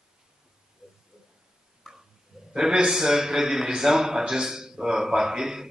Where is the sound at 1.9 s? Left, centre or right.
Centre.